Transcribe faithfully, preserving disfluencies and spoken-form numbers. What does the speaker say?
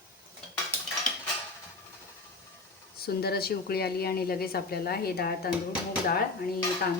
सुंदर अशी उकळी आली आणि लगेच आपल्याला हे डाळ तांदूळ, मूग डाळ आणि तांदूळ.